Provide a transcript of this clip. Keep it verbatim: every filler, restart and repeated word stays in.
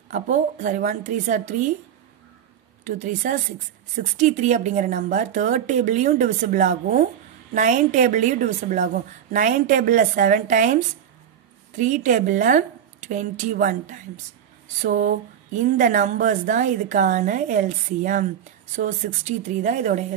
அப்போது sorry one three are three two three are six sixty three அப்படிங்கிற number third டேபிள்லையும் divisible ஆகும் nine டேபிள்லையும் divisible ஆகும். Nine டேபிளில் seven times, three டேபிளில் twenty one times. So இந்த numbers தான் இதுக்கான LCM. So sixty three தான் இதோட.